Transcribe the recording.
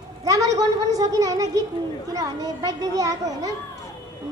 राम्ररी गर्नु पनि सकिनँ होइन गीत, किनभने बाइकदेखि आएको होइन।